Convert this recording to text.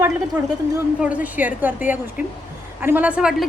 वाटलं की थोडक्यात तुमच्यासोबत थोडंसं शेअर करते या गोष्टी. आणि मला असं वाटलं.